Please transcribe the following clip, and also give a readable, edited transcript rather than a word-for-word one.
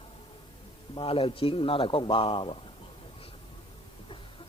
บ้าแล้วจริงนะ แต่ของบ้าวะ